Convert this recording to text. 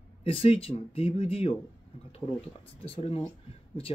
SH の DVD をなんか撮ろうとかっつって、それの打ち